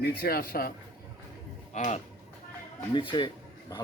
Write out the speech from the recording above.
মিছে আশা আর মিছে।